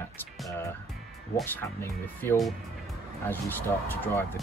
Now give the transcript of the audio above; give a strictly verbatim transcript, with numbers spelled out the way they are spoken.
At uh, what's happening with fuel as you start to drive the